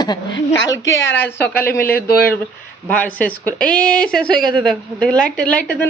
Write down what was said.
কালকে আর আজ সকালে মিলে দইয়ের ভাঁড় শেষ করে এই শেষ হয়ে গেছে। দেখো দেখো, লাইটটা দেন।